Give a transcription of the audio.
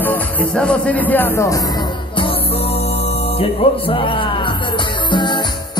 Estamos iniciando. ¿Qué cosa?